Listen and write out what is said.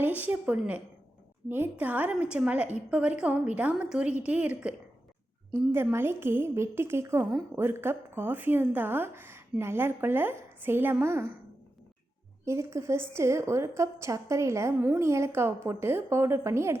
மலேசிய பொண்ணு. நேற்று ஆரம்பித்த மழை இப்போ வரைக்கும் விடாமல் தூறிக்கிட்டே இருக்குது. இந்த மழைக்கு வெட்டு கேக்கும் ஒரு கப் காஃபியும் தான் நல்லா இருக்கும்ல, செய்யலாமா? இதுக்கு ஃபஸ்ட்டு ஒரு கப் சர்க்கரையில் 3 ஏலக்காவை போட்டு பவுடர் பண்ணி எடுத்து.